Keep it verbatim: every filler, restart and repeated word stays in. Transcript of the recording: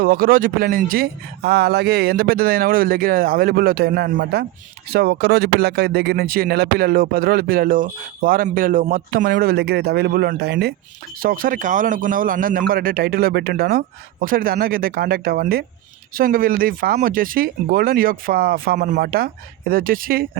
ఒకరోజు పిల్ల నుంచి ఆ, అలాగే ఎంత పెద్దదైనా కూడా వీళ్ళ దగ్గర అవైలబుల్ అవుతాయి ఉన్నాయన్నమాట. సో ఒక్కరోజు పిల్ల దగ్గర నుంచి నెల పిల్లలు, పది రోజుల పిల్లలు, వారం పిల్లలు మొత్తం అని కూడా వీళ్ళ దగ్గర అయితే అవైలబుల్ ఉంటాయండి. సో ఒకసారి కావాలనుకున్న వాళ్ళు అన్న నెంబర్ అయితే టైటిల్లో పెట్టుంటాను, ఒకసారి అయితే అన్నకైతే కాంటాక్ట్ అవ్వండి. సో ఇంకా వీళ్ళది ఫామ్ వచ్చేసి గోల్డెన్ యోక్ ఫా ఫామ్ అనమాట. ఇది వచ్చేసి.